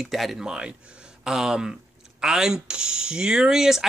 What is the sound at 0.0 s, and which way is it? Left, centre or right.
Speech, centre.